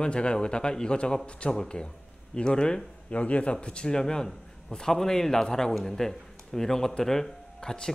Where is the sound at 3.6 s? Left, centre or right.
Left.